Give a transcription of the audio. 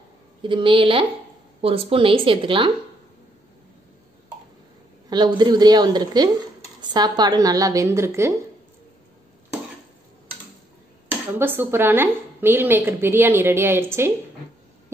இது மேலே ஒரு ஸ்பூன் நெய் சேர்த்துக்கலாம். நல்லா உதிரி உதிரியாக வந்திருக்கு. சாப்பாடு நல்லா வெந்திருக்கு. ரொம்ப சூப்பரான meal maker biryani ready ஆயிடுச்சு.